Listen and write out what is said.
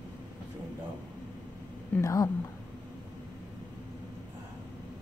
I feel numb. Numb.